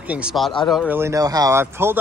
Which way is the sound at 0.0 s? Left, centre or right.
Centre.